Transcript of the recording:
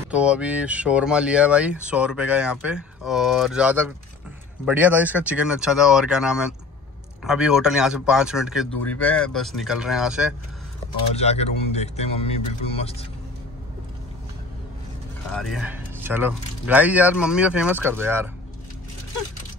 तो अभी शोरमा लिया है भाई 100 रुपये का यहाँ पे, और ज़्यादा बढ़िया था, इसका चिकन अच्छा था। और क्या नाम है, अभी होटल यहाँ से 5 मिनट की दूरी पे है, बस निकल रहे हैं यहाँ से और जाके रूम देखते हैं। मम्मी बिल्कुल मस्त खा रही है। चलो गाइस यार मम्मी को फेमस कर दो यार।